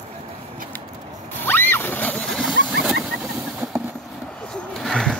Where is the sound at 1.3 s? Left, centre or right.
Centre.